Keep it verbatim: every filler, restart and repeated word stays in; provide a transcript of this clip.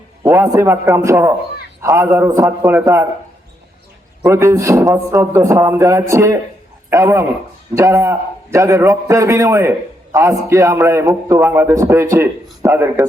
ওয়াসিম আকরাম সহ হাজারো ছাত্র নেতার প্রতি সশ্রদ্ধ সালাম জানাচ্ছি এবং যারা যাদের রক্তের বিনিময়ে আজকে আমরা এই মুক্ত বাংলাদেশ পেয়েছি, তাদেরকে।